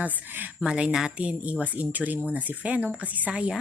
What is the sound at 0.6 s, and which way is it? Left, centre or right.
Speech, centre.